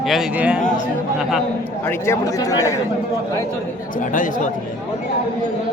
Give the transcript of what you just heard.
ఏది ఇది? ఆడు ఇచ్చేప్పుడు తెచ్చు. అటా తీసుకోవచ్చు.